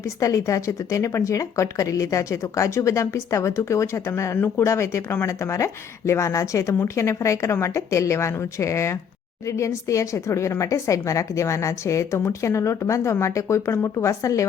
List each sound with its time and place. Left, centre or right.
0.2 s a woman's voice: left